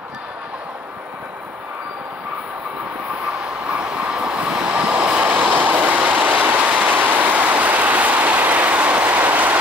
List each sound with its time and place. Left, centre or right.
3.7 s train: centre
4.4 s vehicle: centre
6.7 s train: right
7.0 s a sound: right